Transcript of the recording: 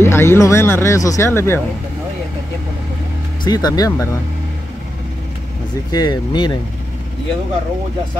Ahí lo ven en las redes sociales, viejo. No, y este tiempo lo conozco. Sí, también, ¿verdad? Así que miren. Y esos garrobos ya